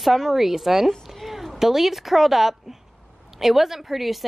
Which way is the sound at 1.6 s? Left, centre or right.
Centre.